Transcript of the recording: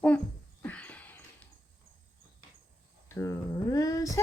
뽕. 둘, 셋.